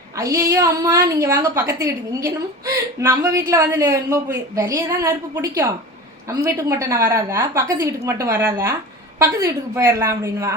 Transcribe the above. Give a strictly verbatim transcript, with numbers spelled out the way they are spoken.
ஐயையோ அம்மா நீங்கள் வாங்க பக்கத்து வீட்டுக்கு. இங்கே என்னமோ நம்ம வீட்டில் வந்து என்னமோ போய் வெளியே தான் நெருப்பு பிடிக்கும், நம்ம வீட்டுக்கு மட்டும் நான் வராதா, பக்கத்து வீட்டுக்கு மட்டும் வராதா, பக்கத்து வீட்டுக்கு போயிடலாம் அப்படின்வா.